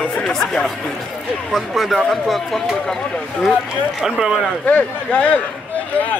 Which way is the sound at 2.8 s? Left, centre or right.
Centre.